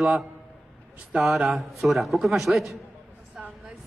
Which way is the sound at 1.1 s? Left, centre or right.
Centre.